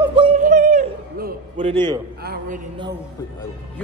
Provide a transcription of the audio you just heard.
Look. What it is? I already know.